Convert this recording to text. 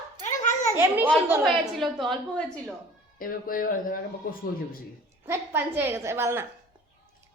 এমনি অল্প হয়েছিল তো, অল্প হয়েছিল। এবার কসু হয়েছে বেশি। পাঞ্চ হয়ে গেছে, বল না।